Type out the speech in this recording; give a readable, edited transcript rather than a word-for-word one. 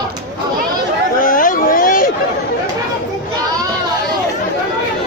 ¡Ay, güey!